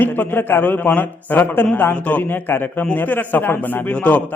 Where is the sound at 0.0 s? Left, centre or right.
Left.